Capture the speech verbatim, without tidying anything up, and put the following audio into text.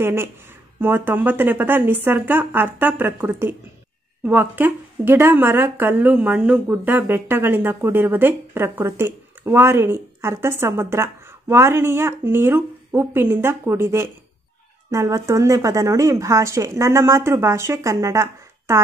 ಮೂವತ್ತೊಂಬತ್ತನೇ ಪದ ನಿಸರ್ಗ, ಅರ್ಥ ಪ್ರಕೃತಿ. ವಾಕ್ಯ: ಗಿಡ ಮರ ಕಲ್ಲು ಮಣ್ಣು ಗುಡ್ಡ ಬೆಟ್ಟಗಳಿಂದ ಕೂಡಿರುವುದೇ ಪ್ರಕೃತಿ. ವಾರಿಣಿ ಅರ್ಥ ಸಮುದ್ರ. ವಾರಿಣಿಯ ನೀರು ಉಪ್ಪಿನಿಂದ ಕೂಡಿದೆ. ನಲವತ್ತೊಂದನೇ ಪದ ನೋಡಿ, ಭಾಷೆ. ನನ್ನ ಮಾತೃಭಾಷೆ ಕನ್ನಡ.